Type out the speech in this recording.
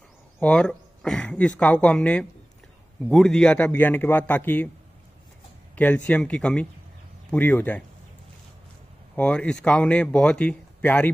और इस काव को हमने गुड़ दिया था बियाने के बाद ताकि कैल्शियम की कमी पूरी हो जाए। और इस काव ने बहुत ही प्यारी।